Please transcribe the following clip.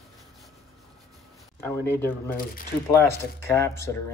Now we need to remove two plastic caps that are